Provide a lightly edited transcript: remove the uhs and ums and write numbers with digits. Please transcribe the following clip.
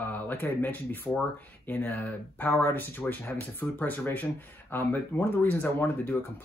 Like I had mentioned before, in a power outage situation, having some food preservation. But one of the reasons I wanted to do it